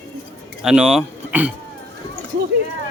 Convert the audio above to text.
Ano?